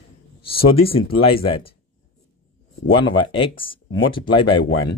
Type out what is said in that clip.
So this implies that 1 over x multiplied by 1.